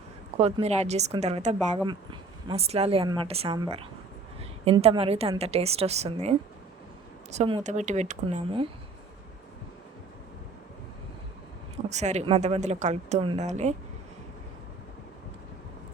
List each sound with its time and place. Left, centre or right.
0.3 s a woman's voice: right
11.9 s a woman's voice: right